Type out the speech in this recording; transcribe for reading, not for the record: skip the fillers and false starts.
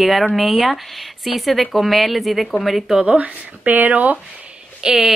Llegaron ella, sí hice de comer, les di de comer y todo, pero